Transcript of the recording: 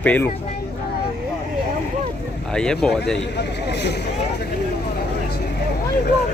Pelo. Aí é bode aí.